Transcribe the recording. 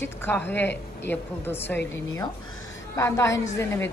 Kahve yapıldığı söyleniyor. Ben daha henüz denemedim.